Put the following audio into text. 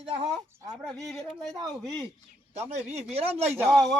જાહો. આપણે 20 ફેરમ લઈ જાવ 20. તમે 20 ફેરામ લઈ જાઓ. વાહ.